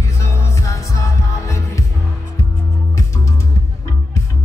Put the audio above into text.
Senza l'allegria.